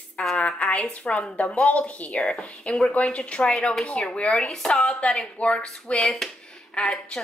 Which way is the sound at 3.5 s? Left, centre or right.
Centre.